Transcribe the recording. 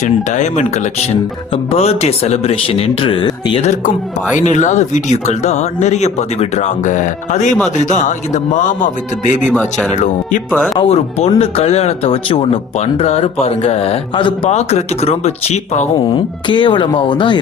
Diamond collection, birthday celebration என்று எதற்கும் பயனில்லாத வீடியோக்கள் தான் நிறைய பதிவிடுறாங்க. அதே மாதிரி தான் இந்த மாமா வித் பேபிமா சேனலும். இப்ப அவர் பொண்ணு கல்யாணத்தை வச்சு ஒண்ணு பண்றாரு பாருங்க. அது பாக்குறதுக்கு ரொம்ப சீப்பாவும் கேவலமாவும் தான்.